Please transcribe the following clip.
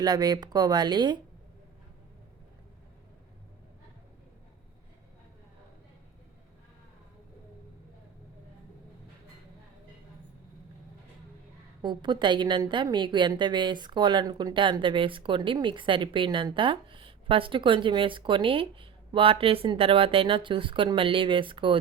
ఇలా వేపుకోవాలి. ఉప్పు తగినంత, మీకు ఎంత వేసుకోవాలనుకుంటే అంత వేసుకోండి, మీకు సరిపోయినంత. ఫస్ట్ కొంచెం వేసుకొని వాటర్ వేసిన తర్వాత అయినా చూసుకొని మళ్ళీ వేసుకోవచ్చు.